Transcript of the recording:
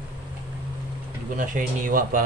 Hindi ko na siya iniwa para